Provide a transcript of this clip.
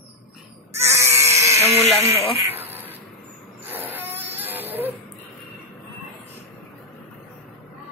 Namula ang noo.